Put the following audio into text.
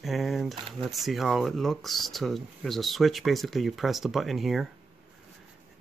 And let's see how it looks. So there's a switch. Basically, you press the button here.